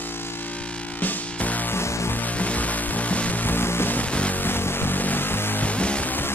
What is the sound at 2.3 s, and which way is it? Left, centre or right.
Music, left.